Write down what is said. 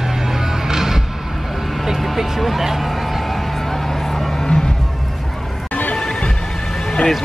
Take your picture with that. It is.